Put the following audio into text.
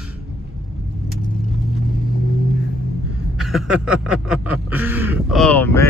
Oh man.